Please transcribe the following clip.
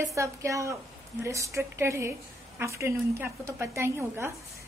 सब क्या रिस्ट्रिक्टेड है आफ्टरनून के, आपको तो पता ही होगा।